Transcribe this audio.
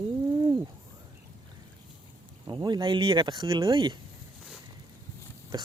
โอ้ยไล่เลี่ยกันตะคืนเลย